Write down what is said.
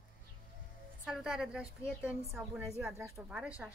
Salutare, dragi prieteni, sau bună ziua, dragi tovarăși,